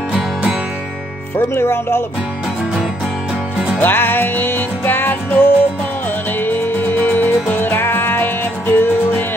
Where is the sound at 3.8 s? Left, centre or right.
Left.